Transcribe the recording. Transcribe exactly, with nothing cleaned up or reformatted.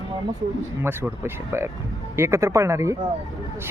म्हसवड पैसे. बर, एकत्र पळणार ही.